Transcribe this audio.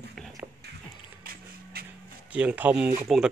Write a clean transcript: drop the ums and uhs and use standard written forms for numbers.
ជាងធំកំពុងតែ